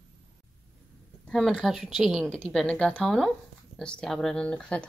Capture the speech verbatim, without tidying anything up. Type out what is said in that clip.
ተመልካቾቼ ይሄ እንግዲህ በንጋታው ነው። እስቲ አብረን እንክፈተው።